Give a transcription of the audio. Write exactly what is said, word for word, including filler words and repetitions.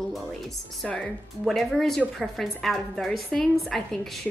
Lollies. So whatever is your preference out of those things, I think should